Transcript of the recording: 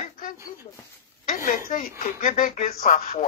Imẹ te ke gedege san fua.